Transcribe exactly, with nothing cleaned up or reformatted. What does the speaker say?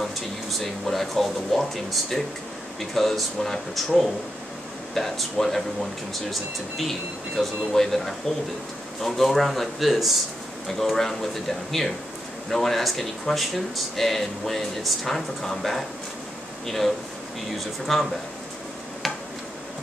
To using what I call the walking stick, because when I patrol, that's what everyone considers it to be because of the way that I hold it. I don't go around like this, I go around with it down here. No one asks any questions, and when it's time for combat, you know, you use it for combat.